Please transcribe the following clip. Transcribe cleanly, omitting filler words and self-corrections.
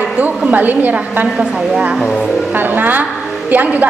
Itu kembali menyerahkan ke saya. Karena tiang juga.